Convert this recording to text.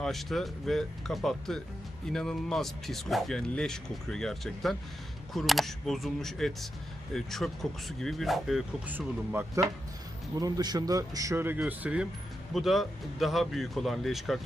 Açtı ve kapattı. İnanılmaz pis kokuyor. Yani leş kokuyor gerçekten. Kurumuş, bozulmuş et, çöp kokusu gibi bir kokusu bulunmakta. Bunun dışında şöyle göstereyim. Bu da daha büyük olan leş.